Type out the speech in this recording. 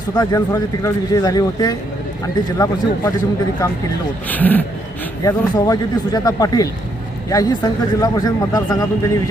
सुद्धा जनस्वराज्य तिकिटावर विजयी झाले होते आणि ते जिल्हा परिषद उपाध्यक्ष म्हणून त्यांनी काम केलेलं होतं. याचबरोबर सौभाग्यवती सुजाता पाटील याही संख जिल्हा परिषद मतदारसंघातून त्यांनी विजय.